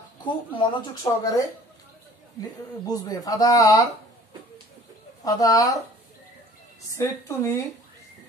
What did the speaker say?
খুব মনোযোগ সহকারে বুঝবে। Father said to me.